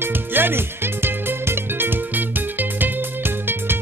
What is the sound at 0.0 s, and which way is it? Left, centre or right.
Music, right.